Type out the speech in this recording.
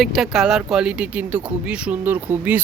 একটা colour quality কিন্তু খুবই সুন্দর, খুবই।